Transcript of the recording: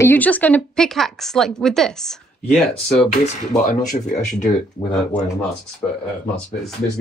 Are you just going to pickaxe like with this? Yeah, so basically, well, I'm not sure if I should do it without wearing masks, but it's basically.